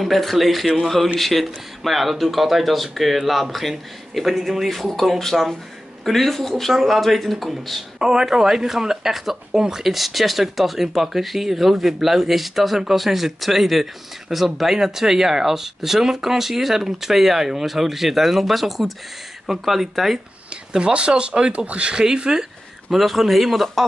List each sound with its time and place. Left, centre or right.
0.0 s speech: centre
8.0 s speech: centre
20.7 s speech: right
22.0 s a sound: centre
22.9 s speech: centre